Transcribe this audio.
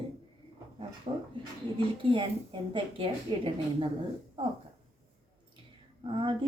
അപ്പോൾ ഇതിലേക്ക് ഞാൻ എന്തൊക്കെയാണ് ഇടണേന്നുള്ളത് നോക്കാം. ആദ്യം.